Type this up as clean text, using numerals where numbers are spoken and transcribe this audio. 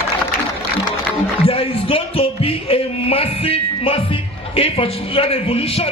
There is going to be a massive, massive infrastructural revolution.